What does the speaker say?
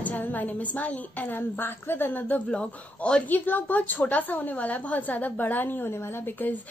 Channel. My name is Malini and I'm back with another vlog. और ये vlog बहुत छोटा सा होने वाला है, बहुत ज़्यादा बड़ा नहीं होने वाला, because